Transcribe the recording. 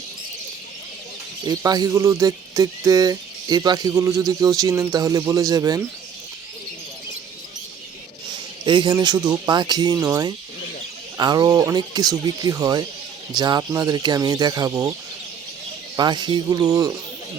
এই পাখিগুলো দেখতে দেখতে, এই পাখিগুলো যদি কেউ চিনেন তাহলে বলে যাবেন। এইখানে শুধু পাখি নয়, আরও অনেক কিছু বিক্রি হয়, যা আপনাদেরকে আমি দেখাবো। পাখিগুলো।